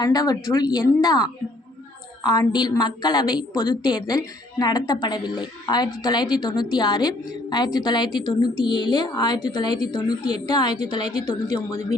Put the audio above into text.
கண்டவற்றுள் எந்த ஆண்டில் மக்களவைப் பொதுத்தேர்தல் நடத்தப்படவில்லை? 1996, 1997, 1998, 1999.